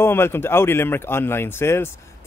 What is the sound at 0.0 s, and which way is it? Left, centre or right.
Speech, centre.